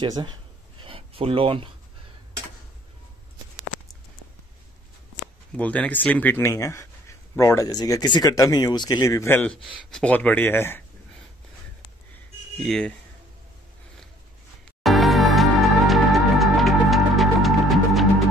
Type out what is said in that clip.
जैसे full on बोलते हैं ना कि स्लिम फिट नहीं है, ब्रॉड है, जैसे कि किसी का टमी हो उसके लिए भी वेल बहुत बढ़िया है ये।